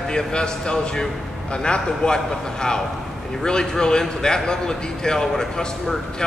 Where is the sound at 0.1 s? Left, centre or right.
Left.